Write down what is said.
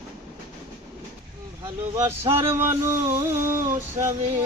ভালোবাসার মানুষ আমি।